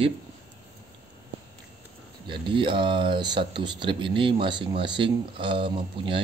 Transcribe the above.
Jadi satu strip ini masing-masing mempunyai